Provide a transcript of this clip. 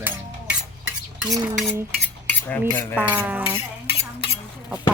มีปลา เอาปลา